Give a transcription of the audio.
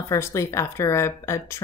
First leaf after a